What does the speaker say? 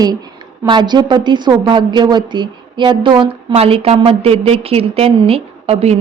माझे पती सौभाग्यवती या दोन मालिकांमध्ये देखील त्यांनी अभिनय.